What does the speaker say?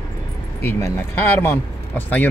Így mennek hárman, aztán jön.